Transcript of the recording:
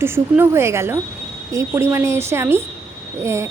একটু শুকনো হয়ে গেল, এই পরিমাণে এসে আমি।